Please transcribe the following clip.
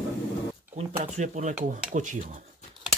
Kůň pracuje podle kočího.